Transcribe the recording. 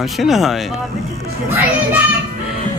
شنو هاي؟